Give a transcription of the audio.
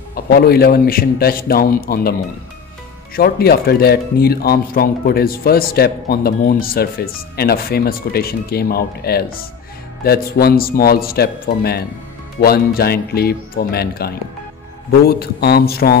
Apollo 11 mission touched down on the moon. Shortly after that, Neil Armstrong put his first step on the moon's surface, and a famous quotation came out as, "That's one small step for man, one giant leap for mankind." Both Armstrong